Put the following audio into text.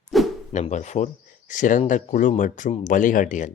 Number 4, சிறந்த குழு மற்றும் வழிகாட்டிகள்.